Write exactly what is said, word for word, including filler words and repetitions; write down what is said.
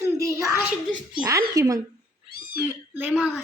अशी दिसती. आणखी मग. लय महाग.